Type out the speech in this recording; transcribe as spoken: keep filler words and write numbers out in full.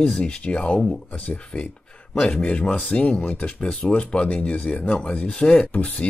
Existe algo a ser feito. Mas mesmo assim, muitas pessoas podem dizer: não, mas isso é possível.